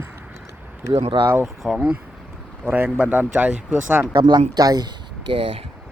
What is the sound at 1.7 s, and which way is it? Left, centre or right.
Speech, centre.